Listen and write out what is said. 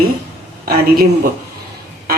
आणि लिंब.